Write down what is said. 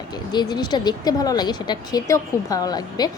যে জিনিসটা দেখতে ভালো লাগে সেটা খেতেও খুব ভালো লাগবে।